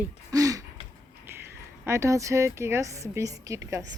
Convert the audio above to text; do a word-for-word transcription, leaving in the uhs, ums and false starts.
আর এটা হচ্ছে কি গাছ? বিস্কিট গাছ।